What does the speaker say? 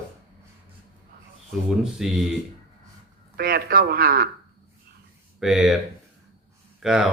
04 895 8 9